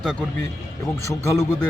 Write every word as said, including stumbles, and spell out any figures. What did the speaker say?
কর্মী এবং সংখ্যালঘুদের।